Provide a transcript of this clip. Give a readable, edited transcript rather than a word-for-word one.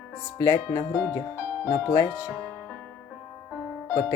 Сплять на грудях, на плечах. Коти.